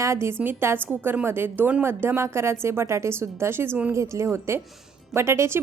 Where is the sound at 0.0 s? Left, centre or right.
Right.